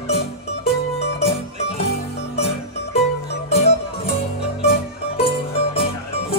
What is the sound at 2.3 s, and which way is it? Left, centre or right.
Music, centre.